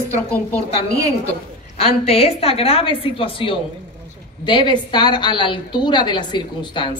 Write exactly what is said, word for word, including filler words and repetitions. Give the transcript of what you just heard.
Nuestro comportamiento ante esta grave situación debe estar a la altura de las circunstancias.